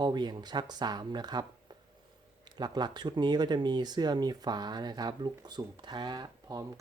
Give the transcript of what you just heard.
เหวี่ยงชัก3นะครับ หลักๆชุดนี้ก็จะมีเสื้อมีฝานะครับ ลูกสูบแท้พร้อม